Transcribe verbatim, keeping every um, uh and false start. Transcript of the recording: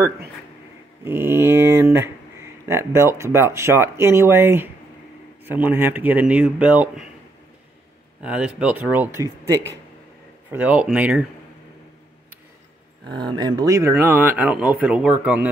And that belt's about shot anyway, so I'm gonna have to get a new belt. Uh, this belt's a little too thick for the alternator. Um, and believe it or not, I don't know if it'll work on this.